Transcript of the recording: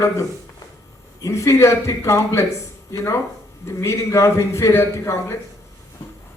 Inferiority complex, you know the meaning of inferiority complex?